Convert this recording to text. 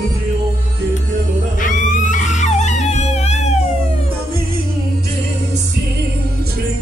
Yo que te adoraba, yo que tontamente siempre.